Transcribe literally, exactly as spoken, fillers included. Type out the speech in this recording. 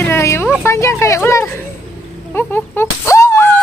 Uh, panjang kayak ular. Uh, uh, uh, uh.